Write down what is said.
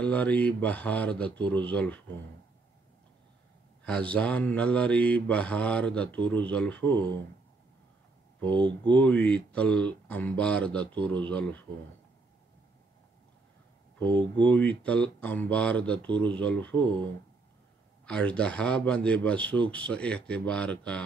لري بهار د تورو زلفو، خزان نه لري بهار د تورو زلفو، په اوږو وي تل انبار د تورو زلفو، په اوږو وي تل انبار د تورو زلفو. اژدها باندې به څوک څه اعتبار کا.